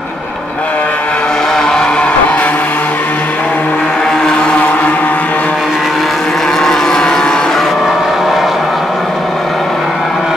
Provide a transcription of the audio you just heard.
(no speech)